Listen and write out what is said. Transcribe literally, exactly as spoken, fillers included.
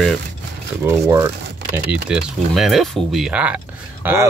To go work and eat this food. Man, this food be hot. I